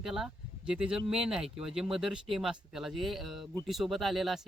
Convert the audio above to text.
त्याला जे त्याचं मेन आहे किंवा जे मदर स्टेम असतं, त्याला जे गुटीसोबत आलेलं असेल.